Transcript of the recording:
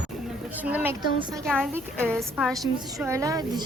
Şimdi McDonald's'a geldik. Siparişimizi şöyle.